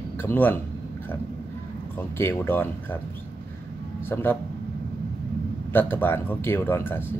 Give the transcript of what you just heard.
คำนวณครับ ของเจอุดรครับ สำหรับ รัฐบาลของเจอุดรครับ